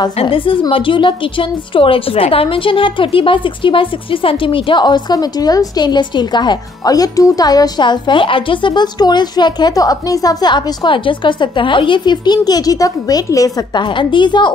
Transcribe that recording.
And this is modular kitchen storage. इसका dimension है 30 by 60 by 60 centimetre और इसका material stainless steel का है और ये 2 टायर शेल्फ है। Adjustable storage rack है, तो अपने हिसाब से आप इसको एडजस्ट कर सकते हैं और ये 15 kg तक वेट ले सकता है। And these are